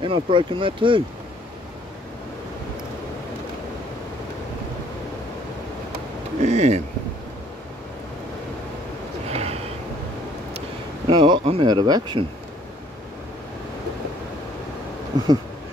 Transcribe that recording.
And I've broken that too. Damn. Oh, I'm out of action.